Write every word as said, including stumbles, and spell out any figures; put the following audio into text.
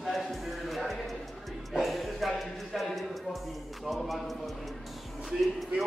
Actually very little. Gotta get the three. Yeah, you just gotta, you just gotta get the fucking, it's all about the fucking, you see, feel?